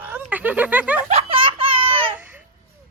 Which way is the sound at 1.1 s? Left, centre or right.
Centre.